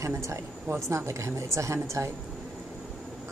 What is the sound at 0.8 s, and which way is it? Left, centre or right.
A woman's voice, right.